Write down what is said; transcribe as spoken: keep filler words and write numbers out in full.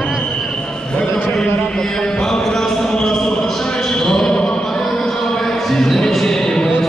В этом поединке По красному бросок. Замечание.